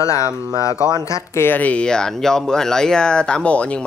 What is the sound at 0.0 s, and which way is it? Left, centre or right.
Speech, left.